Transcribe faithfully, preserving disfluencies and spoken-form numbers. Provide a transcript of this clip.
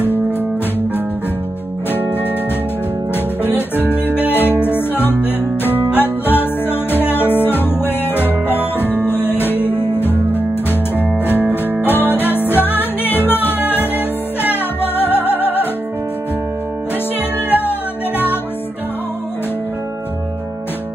And it took me back to something I'd lost somehow, somewhere upon the way. On a Sunday morning sidewalk, wishing, Lord, that I was stoned.